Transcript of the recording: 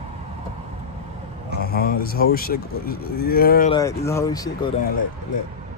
This whole shit, yeah, like this whole shit go down, like, look.